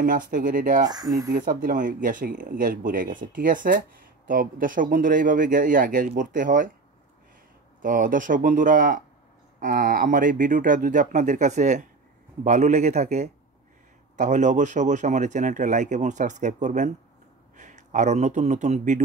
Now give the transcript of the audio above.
আমি আস্তে করে এটা নিচ দিকে চাপ দিলাম, গ্যাস ভরে গেছে, ঠিক আছে। তো দর্শক বন্ধুরা, এইভাবে গ্যাস ভরতে হয়। তো দর্শক বন্ধুরা, আমার এই ভিডিওটা যদি আপনাদের কাছে ভালো লেগে থাকে তাহলে অবশ্যই অবশ্যই আমার এই চ্যানেলটা লাইক এবং সাবস্ক্রাইব করবেন। আরও নতুন নতুন ভিডিও।